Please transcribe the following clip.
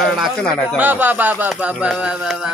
Ba, ba, ba.